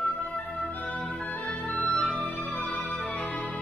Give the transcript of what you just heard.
(no speech)